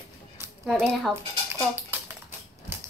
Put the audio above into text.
Want me to help, Cole?